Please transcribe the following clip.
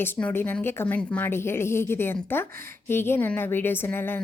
Taste ನೋಡಿ ನನಗೆ comment ಮಾಡಿ ಹೇಳಿ ಹೇಗಿದೆ ಅಂತ. ಹೀಗೆ ನನ್ನ ವೀಡಿಯೋಸನ್ನೆಲ್ಲ.